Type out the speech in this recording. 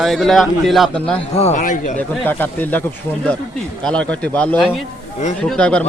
এগুলা তিল আপনার না? দেখুন কাকার তিলটা খুব সুন্দর, কালার কয়টি ভালো, শুকটা একবার।